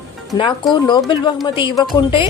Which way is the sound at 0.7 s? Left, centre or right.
Centre.